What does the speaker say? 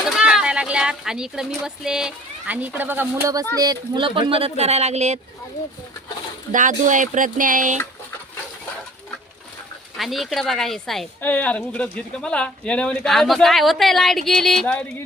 छाटायला लागल्यात आणि इकडे मी बसले आणि इकडे बघा मुलं बसलेत, मुलं पण मदत करायला लागलेत. दादू आहे, प्रज्ञा आहे आणि इकडे बघा हे साहेब. ए यार, उघडच घेते का मला येण्यावानी? काय? मग काय होतंय, लाईट गेली. लाईट गेली.